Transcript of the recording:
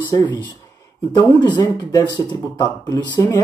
serviço. Então, um dizendo que deve ser tributado pelo ICMS,